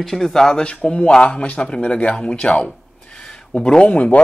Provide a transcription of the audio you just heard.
Utilizadas como armas na Primeira Guerra Mundial. O bromo, embora